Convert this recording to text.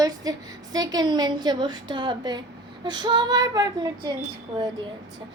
Second বেঞ্চে বসতে হবে। আর সবার পার্টনার চেঞ্জ করে দিয়েছে।